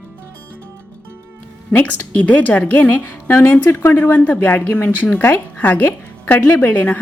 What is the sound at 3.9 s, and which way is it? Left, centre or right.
A woman's voice, left.